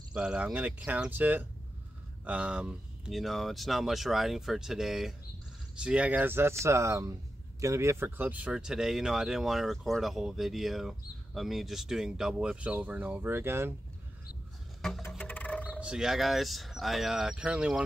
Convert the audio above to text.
But I'm gonna count it. You know, it's not much riding for today. So yeah, guys, that's gonna be it for clips for today. You know, I didn't want to record a whole video of me just doing double whips over and over again. So yeah, guys, I currently want